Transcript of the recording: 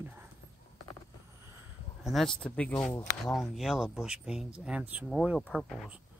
And that's the big old long yellow bush beans and some royal purples.